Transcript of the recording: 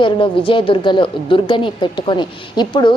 పేరులో విజయదుర్గలో దుర్గని పెట్టుకొని ఇప్పుడు